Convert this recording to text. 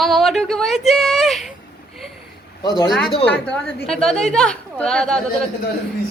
বাবা ঢুকে পড়েছে। ও, দরজা দিয়ে দেবো? হ্যাঁ, দরজা দাও। দাঁড়া, দাঁড়া, দাঁড়া। দরজা।